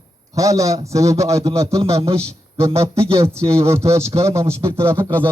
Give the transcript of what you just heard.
Hala sebebi aydınlatılmamış ve maddi gerçeği ortaya çıkaramamış bir trafik kazası.